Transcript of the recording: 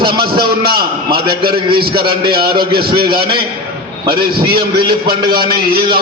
సమస్య ఉన్నా మా దగ్గరికి తీసుకురండి. ఆరోగ్యశ్రీ కానీ మరి CM relief fund కానీ ఏది.